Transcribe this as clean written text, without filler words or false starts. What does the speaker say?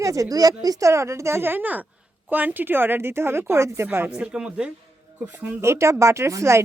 ঠিক আছে, দুই এক পিস তো আর অর্ডার দেওয়া যায় না, কোয়ান্টিটি অর্ডার দিতে হবে, করে দিতে পারবে। মধ্যে খুব সুন্দর। এটা বাটারফ্লাই।